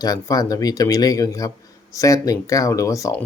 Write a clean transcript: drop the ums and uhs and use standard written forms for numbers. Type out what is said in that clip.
จารย์ฟั่นนะพี่จะมีเลขอยู่ครับ Z19 หรือว่า